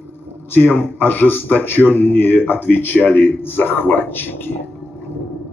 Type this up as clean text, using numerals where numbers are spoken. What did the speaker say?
Тем ожесточеннее отвечали захватчики.